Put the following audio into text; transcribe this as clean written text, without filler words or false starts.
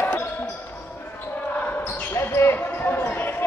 Lewy!